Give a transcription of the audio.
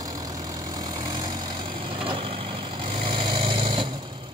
(no speech)